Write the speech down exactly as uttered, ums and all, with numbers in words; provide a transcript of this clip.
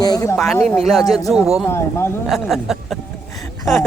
ไงคือป่านิ่นอีกแล้วเชิญสู้ผม มาเลย